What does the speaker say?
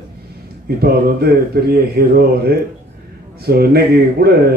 இப்போ அவர் வந்து பெரிய ஹீரோ அவர். ஸோ இன்னைக்கு கூட.